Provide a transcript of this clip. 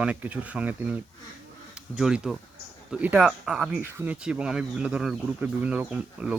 অনেক কিছুর সঙ্গে তিনি জড়িত। তো এটা আমি শুনেছি এবং আমি বিভিন্ন ধরনের গ্রুপে বিভিন্ন রকম লোক।